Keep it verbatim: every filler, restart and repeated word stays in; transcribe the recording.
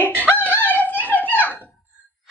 啊！